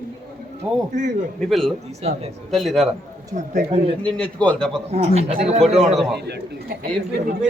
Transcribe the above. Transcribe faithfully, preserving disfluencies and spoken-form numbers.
ఓ, మీ పిల్లలు తల్లి రారా, నిన్ను ఎత్తుకోవాలి తప్పదు, అది ఫోటో ఉండదు మాకు. ఏం పేరు నీ పేరు?